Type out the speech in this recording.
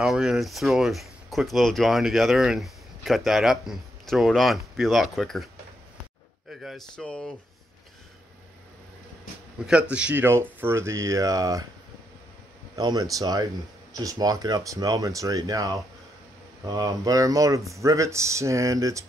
Now we're going to throw a quick little drawing together and cut that up and throw it on. Be a lot quicker. Hey guys, so we cut the sheet out for the element side and just mocking up some elements right now. But I'm out of rivets and it's